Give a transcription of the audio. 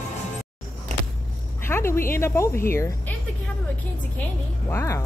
How did we end up over here? Anything can happen with Kenzie Candy. Wow.